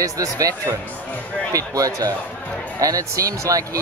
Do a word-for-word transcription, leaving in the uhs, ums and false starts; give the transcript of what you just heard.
There's this veteran, Piet Botha, and it seems like he.